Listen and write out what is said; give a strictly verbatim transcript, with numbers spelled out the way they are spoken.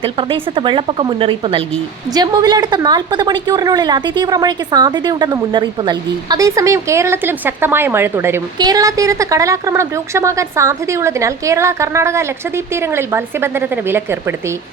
പ്രദേശത്ത് വെള്ളപ്പൊക്ക മുന്നറിയിപ്പ് നൽകി. ജമ്മുവിൽ അടുത്ത നാൽപ്പത് മണിക്കൂറിനുള്ളിൽ അതിതീവ്ര മഴയ്ക്ക് സാധ്യതയുണ്ടെന്ന് മുന്നറിയിപ്പ് നൽകി. അതേസമയം കേരളത്തിലും ശക്തമായ മഴ തുടരും. കേരള തീരത്ത് കടലാക്രമണം രൂക്ഷമാകാൻ സാധ്യതയുള്ളതിനാൽ കേരള, കർണാടക, ലക്ഷദ്വീപ് തീരങ്ങളിൽ മത്സ്യബന്ധനത്തിന് വിലക്കേർപ്പെടുത്തി.